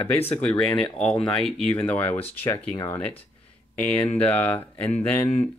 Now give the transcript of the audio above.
I basically ran it all night, even though I was checking on it. And then